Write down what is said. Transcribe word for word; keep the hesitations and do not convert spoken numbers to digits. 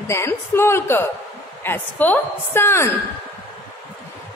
Then small cub. S for sun.